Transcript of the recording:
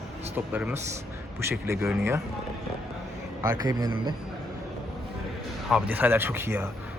Stoplarımız bu şekilde görünüyor. Arkaya binelim bir. Abi detaylar çok iyi ya.